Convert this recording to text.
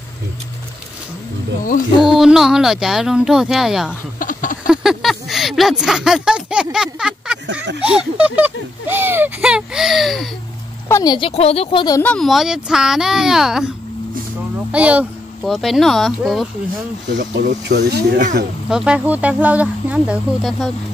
U nó là chả rong trâu thế à giờ. Là chả thôi. Con nhà chỉ khô thì khô được nó mỏ chỉ chả nè giờ. Bây giờ của bên nó của. Tôi có lốt chua đi xí. Thôi phải hú tay lâu rồi, nhắn tới hú tay lâu.